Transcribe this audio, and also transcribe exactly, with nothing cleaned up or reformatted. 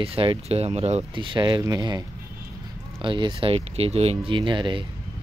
ये साइट जो है अमरावती शहर में है और ये साइट के जो इंजीनियर है।